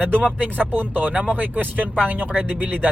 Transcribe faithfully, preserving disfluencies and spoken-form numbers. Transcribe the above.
Na dumating sa punto na maki-question pa ang inyong kredibilidad.